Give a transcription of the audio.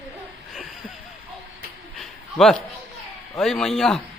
बस। अरे मैया।